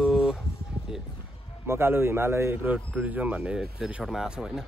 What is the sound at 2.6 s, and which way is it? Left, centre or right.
Speech, right.